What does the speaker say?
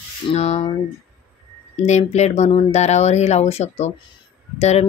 Nameplate बनवून दारावरही लावू शकतो. तर.